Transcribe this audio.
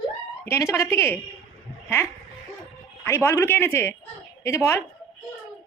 এটা এনেছে বাজার থেকে? হ্যাঁ, আর এই বলগুলো কে এনেছে? এই যে বল।